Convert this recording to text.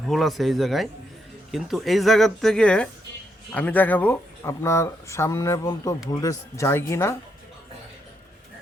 ভুল আছে এই জায়গায়, কিন্তু এই জায়গার থেকে আমি দেখাবো আপনার সামনে পর্যন্ত ভোল্টেজ যায় কি না।